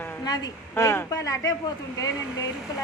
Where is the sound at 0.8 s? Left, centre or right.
Left.